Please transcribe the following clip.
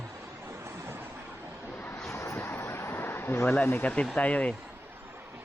Eh, wala, negative tayo eh.